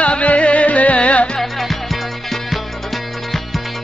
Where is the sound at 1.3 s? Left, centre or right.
Centre.